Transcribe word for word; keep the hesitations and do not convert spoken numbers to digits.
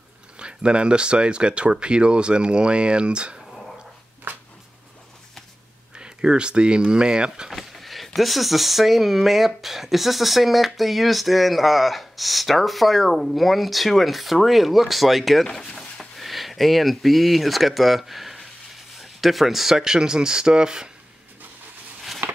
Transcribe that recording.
And then on this side, it's got torpedoes and land. Here's the map. This is the same map. Is this the same map they used in uh, Starfire one, two, and three? It looks like it. A and B. It's got the different sections and stuff.